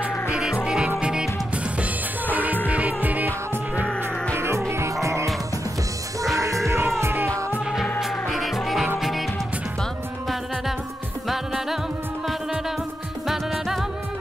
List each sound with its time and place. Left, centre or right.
0.7 s music: centre
1.8 s music: right
4.4 s music: right
6.3 s music: right
8.0 s music: centre
11.2 s music: centre
13.3 s music: centre